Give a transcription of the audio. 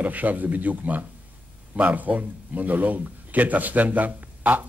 עכשיו זה בדיוק מה? מערכון, מונולוג, קטע סטנדאפ.